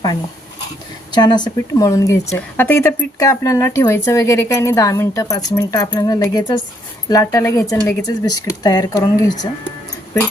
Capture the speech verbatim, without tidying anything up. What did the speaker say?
पाणी. छान असं पीठ मळून घ्यायचं आहे. आता इथं पीठ काय आपल्याला ठेवायचं वगैरे काही नाही, दहा मिनटं पाच मिनटं आपल्याला लगेचच लाटायला घ्यायचं आणि लगेचच बिस्किट तयार करून घ्यायचं. पीठ.